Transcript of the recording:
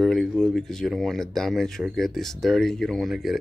Really good because you don't want to damage or get this dirty. You don't want to get